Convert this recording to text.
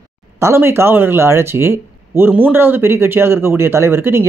தலைமை காவலர்களை அழைச்சி ஒரு மூன்றாவது பெரிய கட்சியாக இருக்கக்கூடிய தலைவருக்கு நீங்கள்